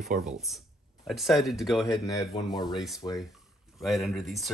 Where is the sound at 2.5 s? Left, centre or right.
Centre.